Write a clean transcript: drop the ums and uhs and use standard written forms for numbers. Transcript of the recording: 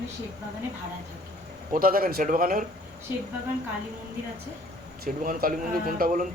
শেঠবাগানে ভাড়ায় থাকি। কোথায় থাকেন শেঠবাগানের? শেঠবাগান কালী মন্দির আছে। শেঠবাগান কালী মন্দির কোনটা বলুন?